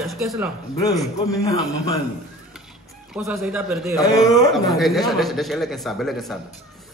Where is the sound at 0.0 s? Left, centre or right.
Centre.